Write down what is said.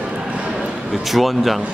주원장.